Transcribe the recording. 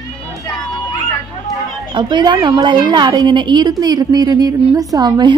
അപ്പോൾ ഇതാ നമ്മളെല്ലാവരും ഇങ്ങനെ ഇരുന്ന് ഇരുന്ന് ഇരുന്ന് ഇരുന്ന സമയം.